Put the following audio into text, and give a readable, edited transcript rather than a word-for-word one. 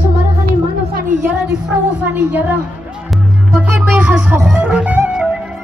Vanmiddag aan die manne van die Here, die vroue van die Here. Piketberg is gegroet.